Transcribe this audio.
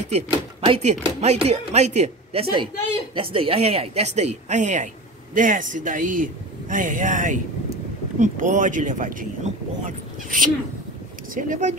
Maite, Maite, Maite, desce daí. Desce daí, ai, ai, ai, desce daí, ai, ai, ai. Desce daí, ai, ai, ai. Não pode, levadinha, não pode. Você é levadinha.